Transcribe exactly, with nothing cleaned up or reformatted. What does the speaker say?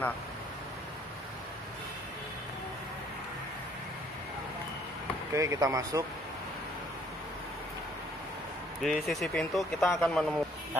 Oke, kita masuk. Di sisi pintu kita akan menemukan.